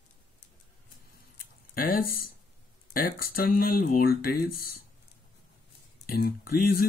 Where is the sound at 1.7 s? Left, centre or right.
Left.